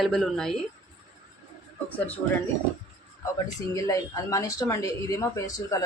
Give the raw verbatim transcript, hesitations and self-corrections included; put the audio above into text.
Available ఉన్నాయి, ఒకసారి చూడండి. ఒకటి సింగిల్ లైన్, అది మన ఇష్టం అండి. ఇదేమో పేస్టల్ కలర్.